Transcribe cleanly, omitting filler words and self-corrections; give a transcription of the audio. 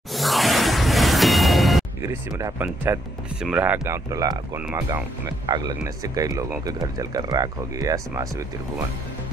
सिमराहा पंचायत सिमराहा गांव टोला कोनमा गांव में आग लगने से कई लोगों के घर जलकर राख हो गया। समाजसेवी त्रिभुवन।